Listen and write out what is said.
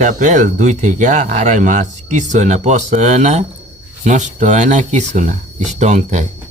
Apple 2 থেকে 2.5 মাস কিছু হয় না, পচে হয় না, নষ্ট হয় না, কিছু না, স্ট্রং থাকে।